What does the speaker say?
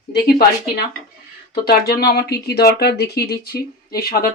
দেখি পারি কি না। তো তার জন্য আমার কি কি দরকার দেখিয়ে দিচ্ছি। এই সাদা।